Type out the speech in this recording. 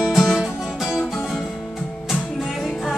Maybe.